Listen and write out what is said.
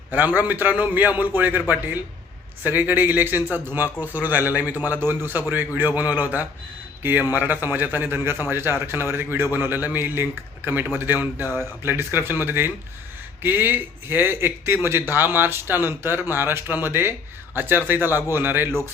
रामराम मित्रांनो, मी अमोल कोळेकर पाटील. सगळीकडे इलेक्शनचा धुमाकूळ सुरू झालेला आहे. मी तुम्हाला 2 दिवसापूर्वी एक व्हिडिओ बनवला होता की मराठा समाजाचा आणि धनगर समाजाच्या आरक्षणावर एक व्हिडिओ बनवलेला आहे. मी लिंक कमेंटमध्ये देऊन आपल्या डिस्क्रिप्शनमध्ये देईन की हे 31 म्हणजे 10 मार्चच्या नंतर महाराष्ट्रामध्ये आचारसंहिता लागू होणार आहे.